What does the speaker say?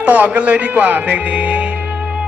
ต่อกันเลยดีกว่าเพลงนี้